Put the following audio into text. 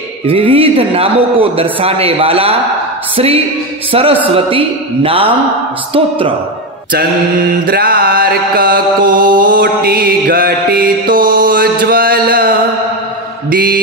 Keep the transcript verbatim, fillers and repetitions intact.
विविध नामों को दर्शाने वाला श्री सरस्वती नाम स्तोत्र। चंद्रार्क कोटि घटितोज्ज्वल।